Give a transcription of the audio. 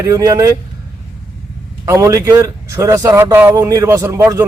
ইউনিয়নে আওয়ামী লীগের স্বৈরাচার হটাও এবং নির্বাচন বর্জন।